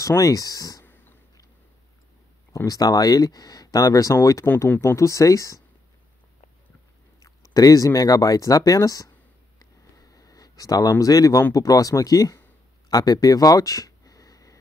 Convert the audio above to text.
Vamos instalar ele. Está na versão 8.1.6, 13 megabytes apenas. Instalamos ele, vamos para o próximo aqui, App Vault.